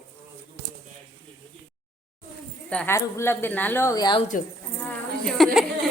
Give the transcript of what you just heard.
તો સારું ગુલાબબેન, હાલો હવે આવજો. હા.